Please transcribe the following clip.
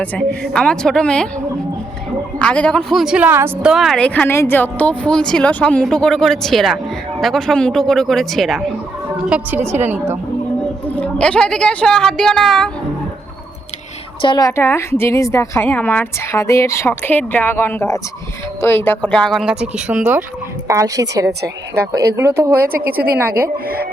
আমার ছোট মেয়ে আগে যখন ফুল ছিল আসতো, আর এখানে যত ফুল ছিল সব মুঠো করে করে ছেঁড়া, দেখো সব মুঠো করে করে ছেঁড়া, সব ছিঁড়ে ছিঁড়ে নিত। এসো এদিকে এসো, হাত দিও না। চলো একটা জিনিস দেখাই, আমার ছাদের শখের ড্রাগন গাছ। তো এই দেখো ড্রাগন গাছে কি সুন্দর পালসি ছেড়েছে। দেখো এগুলো তো হয়েছে কিছুদিন আগে।